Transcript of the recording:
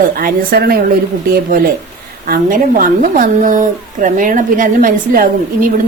അനുസരണയുള്ള ഒരു കുട്ടിയെ പോലെ. അങ്ങനെ വന്ന് വന്ന് ക്രമേണ പിന്നെ അതിന് മനസ്സിലാകും ഇനി ഇവിടെ.